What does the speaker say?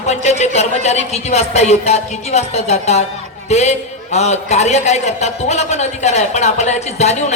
पंचायतचे कर्मचारी किती वाजता येतात, किती वाजता जातात, ते कार्य काय करतात, तुम्हाला पण अधिकार आहे, पण आपल्याला याची जाणीव नाही.